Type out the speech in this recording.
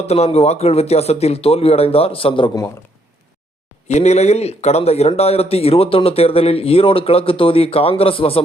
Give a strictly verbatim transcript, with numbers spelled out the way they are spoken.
நான்கு வாக்குகள் வித்தியாசத்தில் தோல்வியடைந்தார் சந்திரகுமார். இந்நிலையில் கடந்த இரண்டாயிரத்தி இருபத்தொன்னு தேர்தலில் ஈரோடு கிழக்கு தொகுதி காங்கிரஸ் வசம்.